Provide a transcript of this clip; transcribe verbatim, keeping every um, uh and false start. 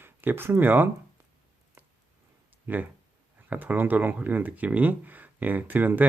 이렇게 풀면 예, 약간 덜렁덜렁 거리는 느낌이 예, 드는데.